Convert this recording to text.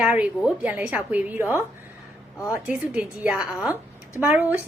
တွေကိုပြန်လဲရှာဖွေပြီးတော့ကျေးဇူးတင်ကြည့်ရအောင်။ကျမတို့။